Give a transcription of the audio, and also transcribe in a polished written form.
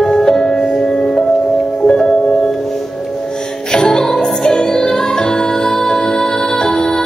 Come on, skin.